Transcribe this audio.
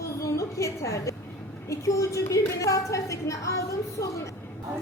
Uzunluk yeterli. İki ucu birbirine, sağ taraftakini aldım, solun.